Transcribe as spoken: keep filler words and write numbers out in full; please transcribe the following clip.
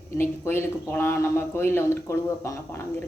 இன்றைக்கி கோயிலுக்கு போகலாம். நம்ம கோயிலில் வந்துட்டு கொலு வைப்பாங்க. நாங்கள்.